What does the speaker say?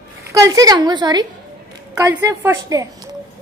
कल से जाऊंगा, सॉरी कल से फर्स्ट डे।